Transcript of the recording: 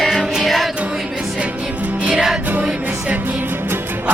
I radujmy się w nim, i radujmy się w nim.